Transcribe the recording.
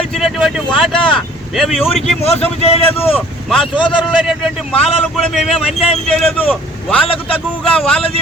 ఇచ్చినటువంటి వాటా మేము ఎవరికి మోసం చేయలేదు. మా సోదరులైనటువంటి మాలలు కూడా మేమేం అన్యాయం చేయలేదు. వాళ్ళకు తక్కువగా వాళ్ళది.